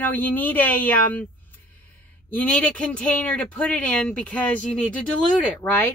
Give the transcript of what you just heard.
You need a container to put it in because you need to dilute it, right?